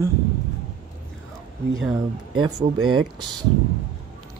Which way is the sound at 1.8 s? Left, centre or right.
Centre.